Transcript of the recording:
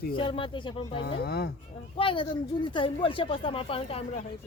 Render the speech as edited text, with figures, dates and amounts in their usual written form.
શરમાતે છે પણ ભાઈ. હા. કોઈ ને તો જૂની થઈ બોલશે પછી તમારા પાસે કામ રહે.